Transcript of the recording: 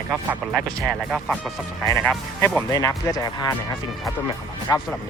ก็ฝากกดไลค์กดแชร์แล้วก็ฝากกด subscribe นะครับให้ผมด้วยนะเพื่อจะไม่พลาดนะฮะสินค้าตัวใหม่ของเรานะครับสำหรับวันนี้